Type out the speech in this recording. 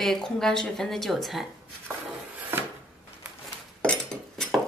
控干水分的韭菜。